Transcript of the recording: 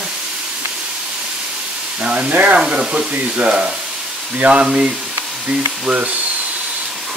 Now in there I'm going to put these Beyond Meat beefless.